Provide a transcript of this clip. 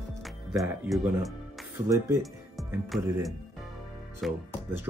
that you're gonna flip it and put it in. So let's